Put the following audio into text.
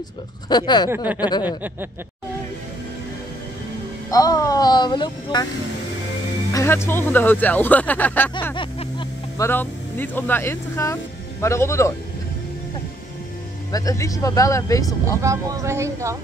Terug. Ja. Oh, we lopen door het volgende hotel. Maar dan niet om daarin te gaan, maar er onderdoor. Met het liedje van Belle en Beest op de achtergrond. Waar moeten we heen dan?